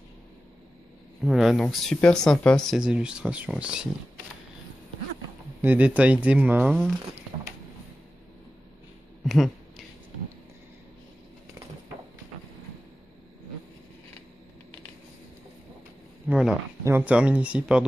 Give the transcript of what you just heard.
Voilà, donc super sympa ces illustrations aussi. Les détails des mains. Voilà, et on termine ici par